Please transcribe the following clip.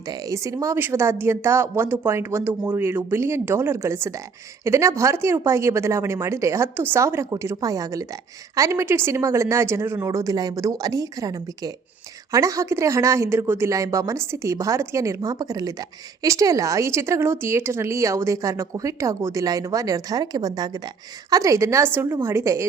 ಈ ಸಿನಿಮಾ ವಿಶ್ವದಾದ್ಯಂತ 1.137 billion dollar ಗಳಿಸಿದೆ. ಇದನ್ನ ಭಾರತೀಯ ರೂಪಾಯಿಗೆ ಬದಲಾವಣೆ ಮಾಡಿದರೆ 10,000 ಕೋಟಿ ರೂಪಾಯಿ ಆಗಲಿದೆ. ಆನಿಮೇಟೆಡ್ ಸಿನಿಮಾಗಳನ್ನ ಜನರು ನೋಡೋದಿಲ್ಲ ಎಂಬುದು ಅನೇಕರ ನಂಬಿಕೆ. ಹಣ ಹಾಕಿದ್ರೆ ಹಣ ಹಿಂದಿರುಗೋದಿಲ್ಲ ಎಂಬ ಮನಸ್ಥಿತಿ ಭಾರತೀಯ ನಿರ್ಮಾಪಕರಲ್ಲಿದೆ. ಇಷ್ಟೇ ಅಲ್ಲ, ಈ ಚಿತ್ರಗಳು ಥಿಯೇಟರ್ನಲ್ಲಿ ಯಾವುದೇ ಕಾರಣಕ್ಕೂ ಹಿಟ್ ಆಗುವುದಿಲ್ಲ ಎನ್ನುವ ನಿರ್ಧಾರಕ್ಕೆ ಬಂದಾಗಿದೆ. ಆದರೆ ಇದನ್ನ ಸುಳ್ಳು ಮಾಡಿದೆ.